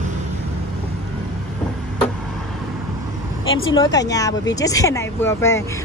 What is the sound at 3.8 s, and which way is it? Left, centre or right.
Speech, centre.